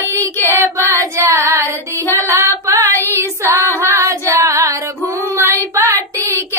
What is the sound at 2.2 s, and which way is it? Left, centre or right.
Female singing, right.